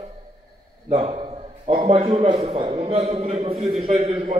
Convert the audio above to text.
Da. Acum ce urmează să facem? Urmează să punem profile din 60 jumătate.